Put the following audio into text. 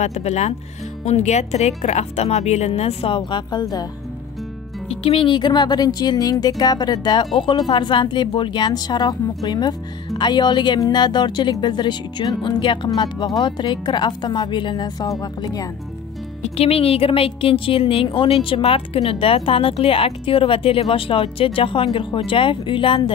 Bilan unga Tracker avtomobilini sovg'a qildi. 2021-yilning dekabrida o'g'il farzandli bo'lgan Sharof Muqimov ayoliga minnatdorchilik bildirish uchun unga qimmatbaho Tracker avtomobilini sovg'a qilgan. 2022-yilning 10-mart kunida taniqli aktyor va teleboshlovchi Jahongir Xo'jayev uylandi.